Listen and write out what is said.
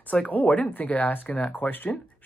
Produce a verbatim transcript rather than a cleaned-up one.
It's like, oh, I didn't think of asking that question.